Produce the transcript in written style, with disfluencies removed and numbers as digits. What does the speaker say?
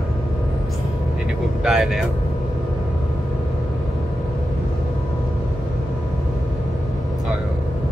ทีนี้ผมได้แล้ว เอา